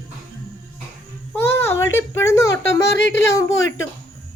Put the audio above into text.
ഓ, അവളുടെ ഇപ്പോഴും നോട്ടം മാറിയിട്ടില്ല അവൻ പോയിട്ടും.